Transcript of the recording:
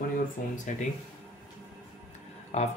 Open your phone setting. After